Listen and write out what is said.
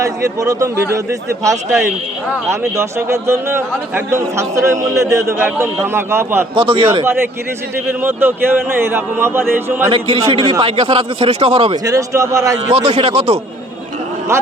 আজকে প্রথম ভিডিও দিচ্ছি, ফার্স্ট টাইম। আমি দর্শকের জন্য একদম সাশ্রয় মূল্যে দিয়ে দেবো, একদম ধামাকা অফার। কত কি হলে? অফারে কৃষি টিভির মধ্যেও কেউ না এরকম অফার এই সময় দিতে মানে কৃষি টিভি পারবে না। পাইকগাছার আজকে শ্রেষ্ঠ অফার হবে। শ্রেষ্ঠ অফার আজকে। কত সেটা কত?